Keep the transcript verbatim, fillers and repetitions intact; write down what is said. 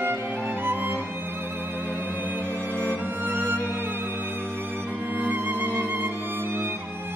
(no speech)